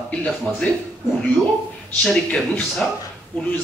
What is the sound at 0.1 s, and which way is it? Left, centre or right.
Speech, centre.